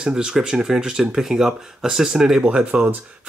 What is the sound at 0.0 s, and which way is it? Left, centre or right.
Speech, centre.